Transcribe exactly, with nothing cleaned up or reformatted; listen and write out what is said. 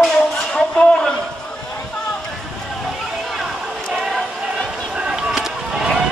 Van Doren.